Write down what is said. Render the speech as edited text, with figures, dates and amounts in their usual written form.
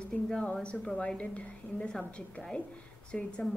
Things are also provided in the subject guide. So it's a